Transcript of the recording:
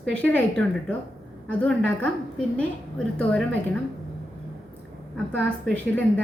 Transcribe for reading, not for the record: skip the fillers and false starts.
Special item ഉണ്ട് കേട്ടോ, അതും ഉണ്ടാക്കാം. പിന്നെ ഒരു തോരൻ വയ്ക്കണം. അപ്പോൾ ആ സ്പെഷ്യൽ.